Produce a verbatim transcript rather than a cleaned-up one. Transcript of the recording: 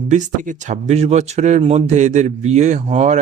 চব্বিশ থেকে ছাব্বিশ বছরের মধ্যে এদের বিয়ে হওয়ার।